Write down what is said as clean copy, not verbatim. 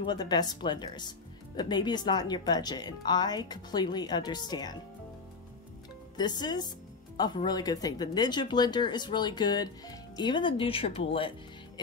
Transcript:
One of the best blenders, but maybe it's not in your budget, and I completely understand. This is a really good thing. The Ninja blender is really good. Even the NutriBullet.